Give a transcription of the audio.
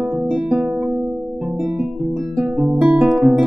(no speech)